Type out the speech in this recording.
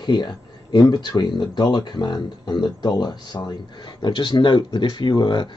Here, in between the dollar command and the dollar sign. Now just note that if you were a